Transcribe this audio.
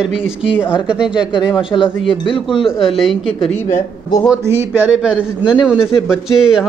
भी इसकी हरकतें चेक करें, माशाल्लाह से ये बिल्कुल लेइंग के करीब है। बहुत ही प्यारे प्यारे से नन्हे मुन्ने से बच्चे यहाँ।